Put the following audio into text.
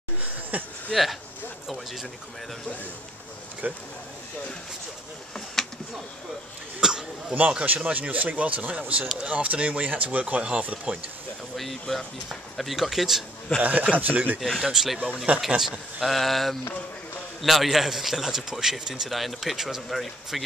Yeah, always is when you come here though, isn't it? Okay. Well, Mark, I should imagine you'll sleep well tonight. That was an afternoon where you had to work quite hard for the point. Have you got kids? Absolutely. Yeah, you don't sleep well when you've got kids. No, yeah, the lads have put a shift in today and the pitch wasn't very forgiving.